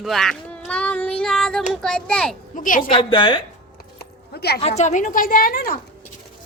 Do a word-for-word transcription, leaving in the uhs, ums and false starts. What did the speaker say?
Mummy ના તો હું કહી દે. હું કહી દે. આ ચમીનું કહી દે ને.